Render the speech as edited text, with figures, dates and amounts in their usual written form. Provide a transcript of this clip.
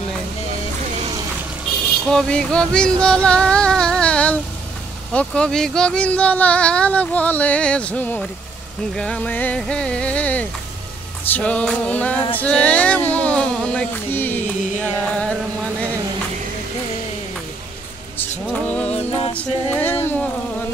কবি গোবিন্দলাল, ও কবি গোবিন্দলাল বলে ঝুমুর গানে, ছৌ নাচে মন কি আর মানে, ছৌ নাচে মন।